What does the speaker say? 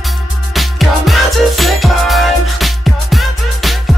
Got mountains to climb.